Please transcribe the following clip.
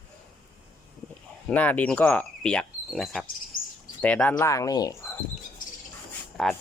หน้าดินก็เปียกนะครับ แต่ด้านล่างนี่ อาจ